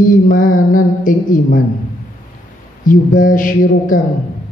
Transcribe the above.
Imanan ing iman yubasyiru kang.